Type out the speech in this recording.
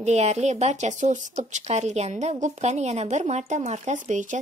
Deyarli barcha suv siqib chiqarilganda gubkani yana bir marta markaz bo'yicha.